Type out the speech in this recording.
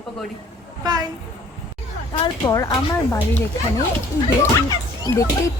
করি। বাই। তারপর আমার বাড়ির এখানে ঈদে দেখতেই।